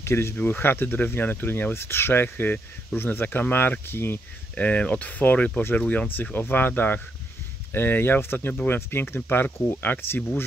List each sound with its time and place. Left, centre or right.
0.0 s speech: left
0.4 s speech: left
4.6 s speech: left